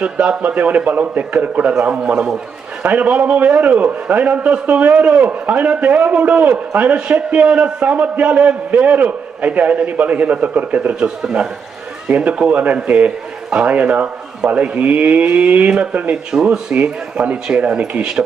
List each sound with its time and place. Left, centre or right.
0.0 s a man's voice: right
16.4 s a man's voice: centre